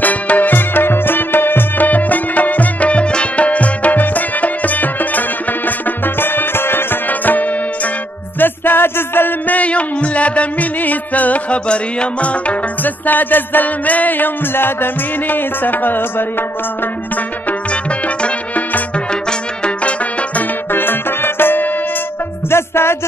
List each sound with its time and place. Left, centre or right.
0.0 s music: left
7.1 s music: left
8.4 s music: left
9.5 s music: left
17.5 s music: left
19.6 s music: left
20.7 s music: left
22.5 s music: left